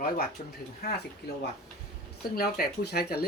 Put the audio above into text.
100 วัตต์จนถึง 50 กิโลวัตต์ ซึ่งแล้วแต่ผู้ใช้จะเลือก